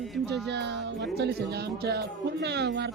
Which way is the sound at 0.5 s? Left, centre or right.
Right.